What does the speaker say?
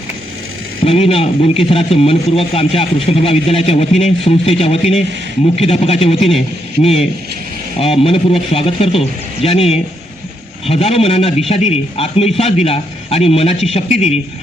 प्रवीण बोनके सराचं मनपूर्वक आमच्या कृष्णप्रभा विद्यालयाच्या वतीने, संस्थेच्या वतीने, मुख्याध्यापकाच्या वतीने मी मनपूर्वक स्वागत करतो, ज्यांनी हजारो मनांना दिशा दिली, आत्मविश्वास दिला आणि मनाची शक्ती दिली.